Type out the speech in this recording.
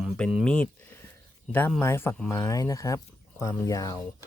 เป็นมีด ด้ามไม้ฝักไม้นะครับ ความยาว